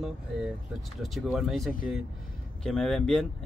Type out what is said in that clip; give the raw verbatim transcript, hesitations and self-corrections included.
Eh, los, los chicos igual me dicen que, que me ven bien.